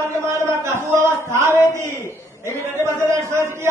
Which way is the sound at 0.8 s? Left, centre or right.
Right.